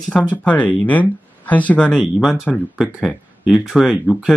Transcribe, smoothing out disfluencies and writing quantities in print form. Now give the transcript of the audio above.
H38A는 1시간에 21,600회, 1초에 6회